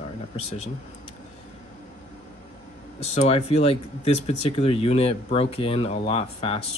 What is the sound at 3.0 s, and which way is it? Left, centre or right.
Speech, left.